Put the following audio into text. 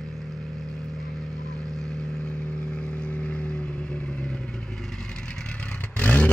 (no speech)